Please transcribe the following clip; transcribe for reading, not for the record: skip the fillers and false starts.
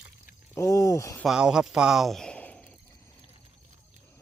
โอ้ฟาวครับฟาว